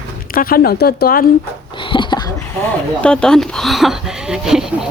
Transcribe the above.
Nqa qhob noom tuaj tuab, tuaj tuab pog.